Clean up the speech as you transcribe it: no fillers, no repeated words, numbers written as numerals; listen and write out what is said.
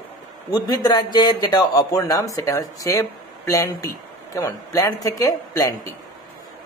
উদ্ভিদ রাজ্যের যেটা অপর নাম সেটা হচ্ছে প্ল্যান্টি। কেমন? প্ল্যান্ট থেকে প্ল্যান্টি।